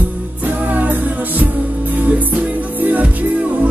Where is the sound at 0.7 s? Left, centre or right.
Right.